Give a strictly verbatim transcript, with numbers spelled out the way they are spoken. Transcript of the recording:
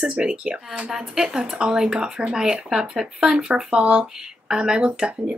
This is really cute. And that's it. That's all I got for my FabFitFun for fall. Um, I will definitely